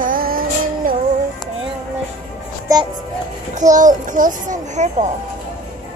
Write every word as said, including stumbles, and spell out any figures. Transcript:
That's close, close and purple.